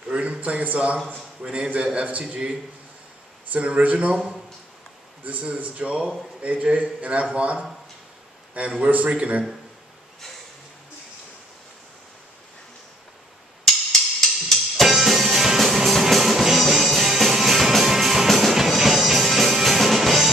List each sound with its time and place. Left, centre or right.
0.1 s a man's voice: right
2.2 s a man's voice: right
3.5 s a man's voice: right
5.2 s a sound: right
5.6 s speech: right
6.5 s a man's voice: right
14.2 s music: centre
14.9 s music: centre